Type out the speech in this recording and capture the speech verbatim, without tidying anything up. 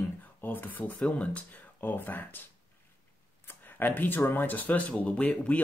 Of the fulfillment of that. And Peter reminds us, first of all, that we, we